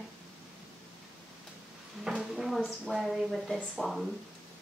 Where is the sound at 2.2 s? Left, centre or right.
Centre.